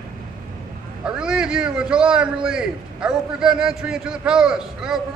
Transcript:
I relieve you until I am relieved. I will prevent entry into the palace, and I will prevent.